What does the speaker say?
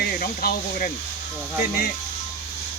หนองเทาพวกนั้นเส้นนี้